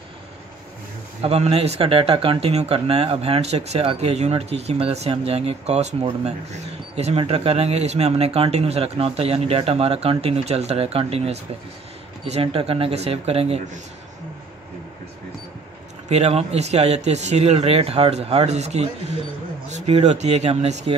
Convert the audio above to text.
अब हमने इसका डाटा कंटिन्यू करना है। अब हैंडशेक से आके यूनिट की मदद से हम जाएंगे कॉस मोड में, इसमें एंटर करेंगे। इसमें हमने कंटिन्यूस रखना होता है, यानी डाटा हमारा कंटिन्यू चलता रहे कंटिन्यूस पे। इसे एंटर करने के सेव करेंगे। फिर अब हम इसकी आ जाती है serial rate hertz. Hertz इसकी स्पीड होती है कि हमने इसकी।